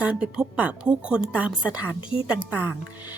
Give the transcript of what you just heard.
การไปพบปะผู้คนตามสถานที่ต่างๆ